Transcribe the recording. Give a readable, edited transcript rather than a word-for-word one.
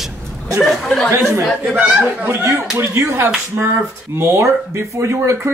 Benjamin, would you have smurfed more before you were a Christian?